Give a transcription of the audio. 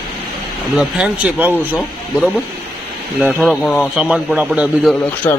આ બધા ફેન્સી પાઉસો, બરોબર? ને થોડો ઘણો સામાન પણ આપણે બીજો એક્સ્ટ્રા.